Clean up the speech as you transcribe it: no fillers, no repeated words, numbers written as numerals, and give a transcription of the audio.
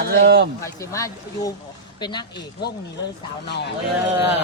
เริ่ม ข่อยสิมาอยู่เป็นนางเอกวงนี้เลยสาวน้อย เออ